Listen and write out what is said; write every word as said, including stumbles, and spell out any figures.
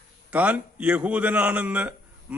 താൻ യഹൂദനാണെന്ന്.